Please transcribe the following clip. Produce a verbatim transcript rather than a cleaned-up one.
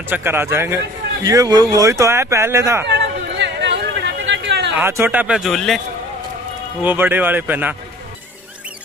चक्कर आ जाएंगे। ये वो वही तो है, पहले था। हाँ छोटा पे झूल ले, वो बड़े वाले पे ना।